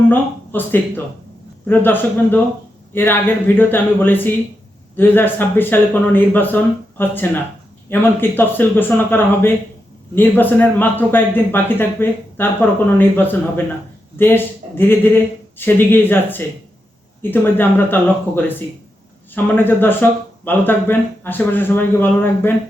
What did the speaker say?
অস্তিত্ব। প্রিয় দর্শকবৃন্দ, এর আগের ভিডিওতে আমি বলেছি 2026 সালে কোনো নির্বাচন হচ্ছে না, এমনকি তফসিল ঘোষণা করা হবে, নির্বাচনের মাত্র কয়েকদিন বাকি থাকবে, তারপরও কোনো নির্বাচন হবে না। দেশ ধীরে ধীরে সেদিকেই যাচ্ছে, ইতিমধ্যে আমরা তা লক্ষ্য করেছি। সম্মানিত দর্শক, ভালো থাকবেন, আশেপাশে সবাইকে ভালো রাখবেন।